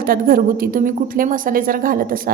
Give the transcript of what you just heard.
घरगुती तुम्ही कुठले मसाले जर घालत असाल.